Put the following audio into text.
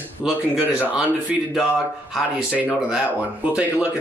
Looking good as an undefeated dog. How do you say no to that one? We'll take a look at